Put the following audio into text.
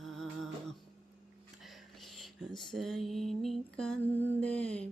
হুসাইনি কান্দে।